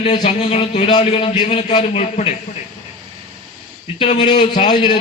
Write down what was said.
സംഘങ്ങളും തൊഴിലാളികളും ജീവനക്കാരും ഉൾപ്പെടെ ഇത്തരമൊരു സാഹചര്യത്തിൽ.